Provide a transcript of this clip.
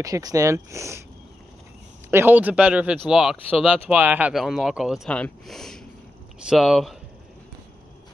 Kickstand. It holds it better if it's locked, so that's why I have it unlocked all the time. So.